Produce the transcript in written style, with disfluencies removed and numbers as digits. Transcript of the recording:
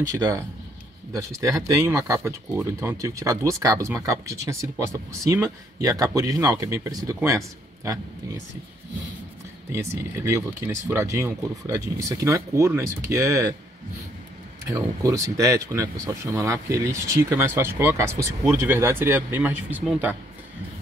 Da Xterra tem uma capa de couro, então eu tive que tirar duas capas, uma capa que já tinha sido posta por cima e a capa original, que é bem parecida com essa, tá? Tem esse relevo aqui nesse furadinho, um couro furadinho. Isso aqui não é couro, né? Isso aqui é um couro sintético, né? Que o pessoal chama lá, porque ele estica, é mais fácil de colocar. Se fosse couro de verdade, seria bem mais difícil montar.